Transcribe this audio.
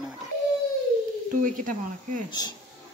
2 வைக்கிட்டமா உனக்கு?